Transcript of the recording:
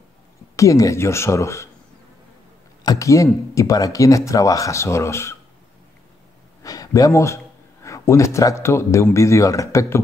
¿Quién es George Soros? ¿A quién y para quiénes trabaja Soros? Veamos un extracto de un vídeo al respecto.